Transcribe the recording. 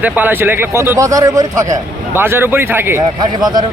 পালাইছিল এগুলো কত? বাজারের উপরই থাকে। বাজার উপরই থাকে। হ্যাঁ, খাসি বাজারে।